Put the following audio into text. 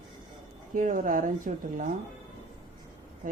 கீழே ஒரு அரை இன்ச்சு விட்டுடலாம்.